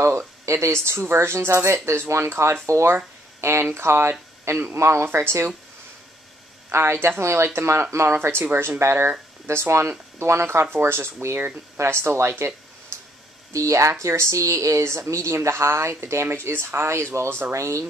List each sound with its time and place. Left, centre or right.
0.5 s a woman's voice: right
0.8 s speech: right
2.2 s speech: right
4.7 s a woman's voice: right
5.0 s speech: right
6.7 s speech: right
8.1 s speech: right
10.4 s speech: right
11.3 s speech: right
13.5 s a woman's voice: right
17.6 s speech: right